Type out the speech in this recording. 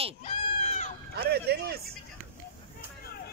Are Deniz.